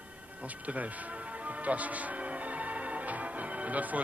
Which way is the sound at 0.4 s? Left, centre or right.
Right.